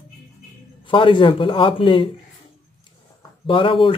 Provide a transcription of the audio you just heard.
For example आपने 12 volt.